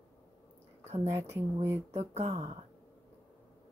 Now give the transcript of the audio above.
Connecting with the God.